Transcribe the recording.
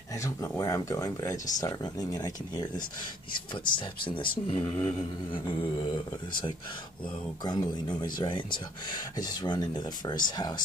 I don't know where I'm going, but I just start running, and I can hear these footsteps and this like low grumbly noise, right? And so I just run into the first house.